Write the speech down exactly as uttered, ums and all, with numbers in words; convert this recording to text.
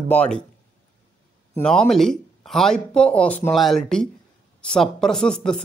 Body. Normally, hypoosmolality suppresses the